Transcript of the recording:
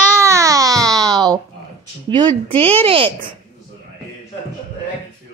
Wow! You did it!